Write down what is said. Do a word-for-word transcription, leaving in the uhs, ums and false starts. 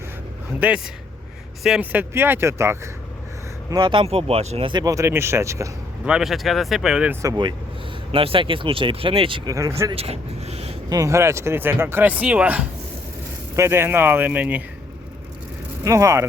Десь сімдесят п'ять отак. Ну, а там побачу. Насипав три мішечка. Два мішечка засипав, один з собою. На всякий случай. Пшеничка, кажу, пшеничка. М, Гречка, дивіться, яка красива. Підігнали мені. Ну, гарно.